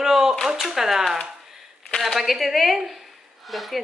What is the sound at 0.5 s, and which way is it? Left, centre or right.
Speech, centre.